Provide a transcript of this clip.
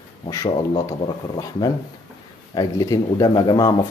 ما شاء الله تبارك الرحمن. عجلتين قدام يا جماعة.